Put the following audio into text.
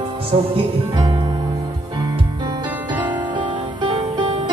Suki.